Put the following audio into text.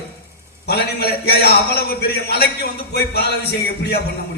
பழனி மலை. ஏயா அவ்வளவு பெரிய மலைக்கு வந்து போய் பால் அபிஷேகம் எப்படியா பண்ண முடியும்?